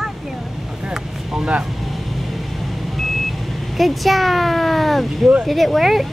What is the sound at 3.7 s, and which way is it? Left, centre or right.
Speech, centre.